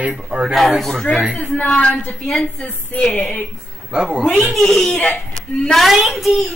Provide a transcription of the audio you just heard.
Are now legal to drink. Strength is 9, defense is 6. We Level is 6. need 90.